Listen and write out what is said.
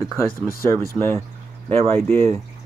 The customer service, man. That right there.